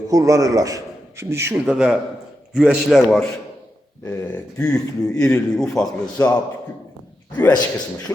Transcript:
Kullanırlar. Şimdi şurada da güveçler var. Büyüklü, irili, ufaklı, zap, güveç kısmı.